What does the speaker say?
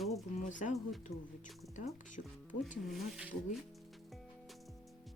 Робимо заготовочку, так, щоб потім у нас були.